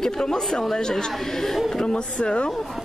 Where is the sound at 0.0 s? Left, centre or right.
Centre.